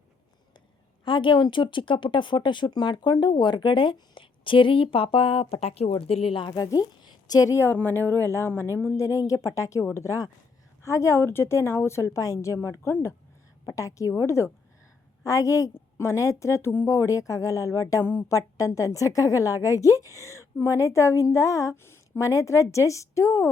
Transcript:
ಹಾಗೆ ಒಂಚೂರು ಚಿಕ್ಕ ಪುಟ್ಟ ಫೋಟೋಶೂಟ್ ಮಾಡಿಕೊಂಡು ಹೊರ್ಗಡೆ ಚೆರಿ ಪಾಪ ಪಟಾಕಿ ಹೊಡೆದಿರ್ಲಿಲ್ಲ, ಹಾಗಾಗಿ ಚೆರಿ ಅವ್ರ ಮನೆಯವರು ಎಲ್ಲ ಮನೆ ಮುಂದೆನೇ ಹಿಂಗೆ ಪಟಾಕಿ ಹೊಡೆದ್ರಾ, ಹಾಗೆ ಅವ್ರ ಜೊತೆ ನಾವು ಸ್ವಲ್ಪ ಎಂಜಾಯ್ ಮಾಡಿಕೊಂಡು ಪಟಾಕಿ ಹೊಡೆದು, ಹಾಗೆ ಮನೆ ಹತ್ರ ತುಂಬ ಹೊಡೆಯೋಕ್ಕಾಗಲ್ಲ ಅಲ್ವಾ, ಡಮ್ ಪಟ್ ಅಂತ ಅನ್ಸೋಕ್ಕಾಗಲ್ಲ. ಹಾಗಾಗಿ ಮನೆ ತಾವಿಂದ ಮನೆ ಹತ್ರ ಜಸ್ಟು.